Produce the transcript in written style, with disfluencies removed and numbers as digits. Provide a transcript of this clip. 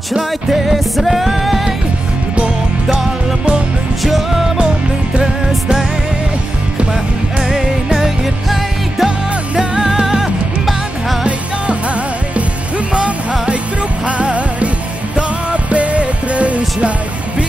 ឆ្លើយទេស្រី ល្មមដល់ល្មមនឹងយកមុំនឹងត្រូវស្ដីខ្មាស់អីនៅអៀនអីដល់ណាបានហើយដល់ហើយមកហើយគ្រប់ហើយដល់ពេលត្រូវឆ្លើយពី។